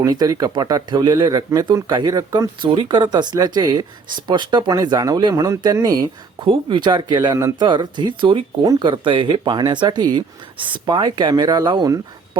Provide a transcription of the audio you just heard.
कोणीतरी कपाटात ठेवलेले रकमेतून काही रक्कम चोरी करत असल्याचे स्पष्टपणे जाणवले. म्हणून त्यांनी खूप विचार केल्यानंतर ही चोरी कोण करतंय हे पाहण्यासाठी स्पाय कॅमेरा लावून.